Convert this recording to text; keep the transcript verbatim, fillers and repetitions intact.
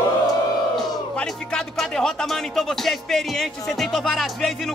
Qualificado com a derrota, mano, então você é experiente. Você tentou várias vezes e não